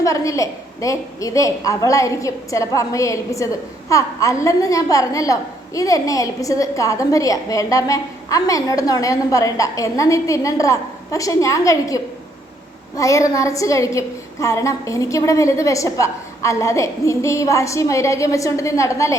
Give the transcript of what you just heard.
പറഞ്ഞില്ലേ, ദേ ഇതേ അവളായിരിക്കും ചിലപ്പോൾ അമ്മയെ ഏൽപ്പിച്ചത്. ഹാ, അല്ലെന്ന് ഞാൻ പറഞ്ഞല്ലോ, ഇതെന്നെ ഏൽപ്പിച്ചത് കാദംബരിയാ. വേണ്ട അമ്മേ, അമ്മ എന്നോട് നുണയൊന്നും പറയണ്ട. എന്നാ നീ തിന്നണ്ടാ, പക്ഷെ ഞാൻ കഴിക്കും, വയറ് നിറച്ച് കഴിക്കും. കാരണം എനിക്കിവിടെ വലുത് വിശപ്പാ. അല്ലാതെ നിന്റെ ഈ വാശിയും വൈരാഗ്യം വെച്ചുകൊണ്ട് നീ നടന്നാലേ.